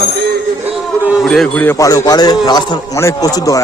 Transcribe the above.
ঘুরিয়ে ঘুরিয়ে পাড়ে পাড়ে রাস্তা অনেক প্রচুর দোকান।